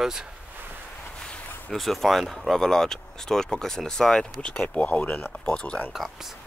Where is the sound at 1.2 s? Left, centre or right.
Centre.